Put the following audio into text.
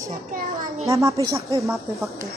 La mape sake, mape bake.